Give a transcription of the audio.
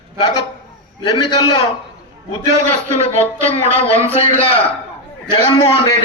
గత ఎన్నికల్లో ఉద్యోగస్తులు మొత్తం కూడా వన్ సైడ్ గా జగన్మోహన్ రెడ్డి.